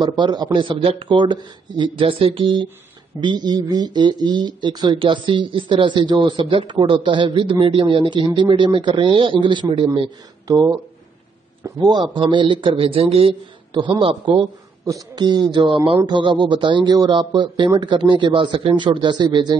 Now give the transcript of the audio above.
पर अपने subject code जैसे कि BEVAE 181, इस तरह से जो सब्जेक्ट कोड होता है विद मीडियम, यानी कि हिंदी मीडियम में कर रहे हैं या इंग्लिश मीडियम में, तो वो आप हमें लिख कर भेजेंगे तो हम आपको उसकी जो अमाउंट होगा वो बताएंगे। और आप पेमेंट करने के बाद स्क्रीनशॉट जैसे ही भेजेंगे।